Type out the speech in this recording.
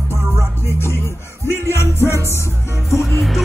Rodney King, million vets couldn't do.